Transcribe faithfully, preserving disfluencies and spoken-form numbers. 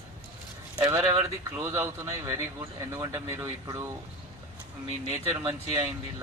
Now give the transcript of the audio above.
ఎవరెవరిది close అవుతున్నాయి, very good. ఎందుకంటే మీరు ఇప్పుడు మీ నేచర్ మంచి అయింది.